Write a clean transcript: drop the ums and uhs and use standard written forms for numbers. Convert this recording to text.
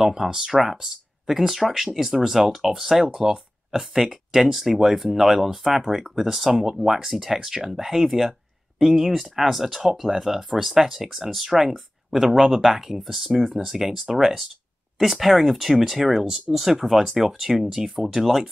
Blancpain straps, the construction is the result of sailcloth, a thick, densely woven nylon fabric with a somewhat waxy texture and behaviour, being used as a top leather for aesthetics and strength, with a rubber backing for smoothness against the wrist. This pairing of two materials also provides the opportunity for delightful